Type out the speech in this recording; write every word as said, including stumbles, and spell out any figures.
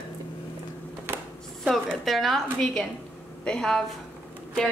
So good. They're not vegan. They have dairy.